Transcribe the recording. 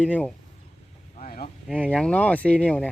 นิ้ว ไม่เนาะ เออหยังน้อ4 นิ้วเนี่ย